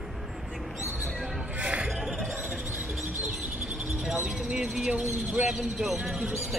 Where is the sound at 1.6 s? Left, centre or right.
Right.